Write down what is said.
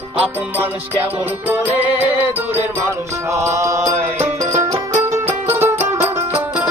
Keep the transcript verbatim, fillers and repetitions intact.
আপন মানুষ কেমন করে দূরের মানুষ হয়।